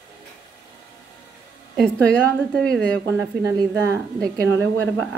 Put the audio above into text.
Estoy grabando este video con la finalidad de que no le vuelva a